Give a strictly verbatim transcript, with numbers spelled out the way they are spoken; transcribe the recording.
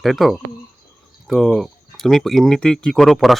তাই তো? তো তুমি এমনিতেই কি করো পড়াশোনা?